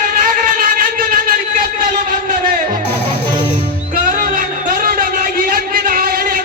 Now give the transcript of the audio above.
ನಾಗರ ನಾನೆಂದು ನನ್ನಲ್ಲಿ ಕೆತ್ತಲು ಬಂದರೆ ಗರುಡನಾಗಿ ಎತ್ತಿದ ಆ ಎಳೆಯ.